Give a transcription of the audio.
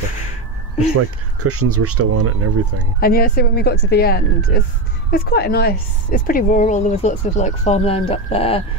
It's like cushions were still on it and everything. And yeah, so when we got to the end, it's quite a nice, it's pretty rural. There was lots of like farmland up there.